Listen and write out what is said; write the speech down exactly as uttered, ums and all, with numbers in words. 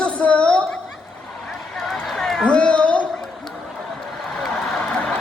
셨어요? 왜요?